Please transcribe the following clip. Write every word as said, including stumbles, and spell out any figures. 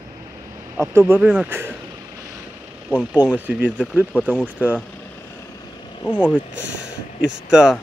Оптовый рынок, он полностью весь закрыт, потому что, ну, может, из ста.